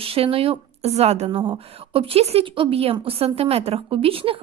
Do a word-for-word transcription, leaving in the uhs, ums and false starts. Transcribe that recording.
Вершиною заданого. Обчисліть об'єм у сантиметрах кубічних.